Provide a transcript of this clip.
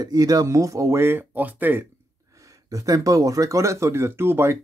Either moved away or stayed. The sample was recorded, so this is a 2 by